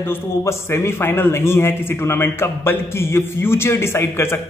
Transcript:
दोस्तों वो बस सेमीफाइनल नहीं है किसी टूर्नामेंट का, बल्कि ये फ्यूचर डिसाइड कर सकता।